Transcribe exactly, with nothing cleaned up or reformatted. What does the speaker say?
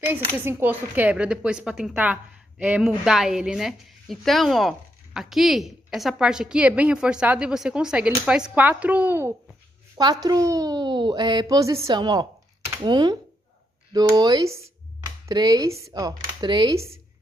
Pensa se esse encosto quebra depois pra tentar, é, mudar ele, né? Então, ó, aqui, essa parte aqui é bem reforçada e você consegue. Ele faz quatro, quatro, é, posição, ó. Um, dois, três, ó, três.